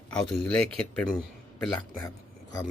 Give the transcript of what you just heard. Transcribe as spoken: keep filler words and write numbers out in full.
เอาถือเลขเคสเป็นเป็นหลักนะครับ ความ